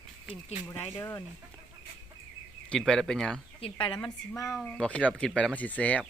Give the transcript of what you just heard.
กินบ่ได้เด้อนี่ กินไปแล้วเป็นหยัง? กินไปแล้วมันสิเมา. ບໍ່ ຄິດວ່າກິນໄປແລ້ວມັນຊິແຊບ.